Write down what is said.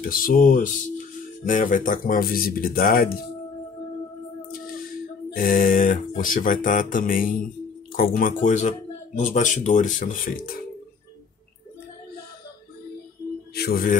Pessoas, né? Vai estar com uma visibilidade. Você vai estar também com alguma coisa nos bastidores sendo feita. Deixa eu ver.